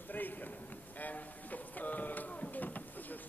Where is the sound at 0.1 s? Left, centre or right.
Left.